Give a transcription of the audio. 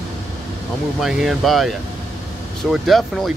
I'll move my hand by it. So it definitely